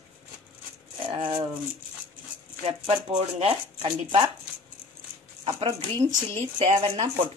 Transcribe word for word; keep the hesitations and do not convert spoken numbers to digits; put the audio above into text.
Pepper போடுங்க கண்டிப்பாக. அப்புறம் க்ரீன் சில்லி தேவைன்னா போட்டு.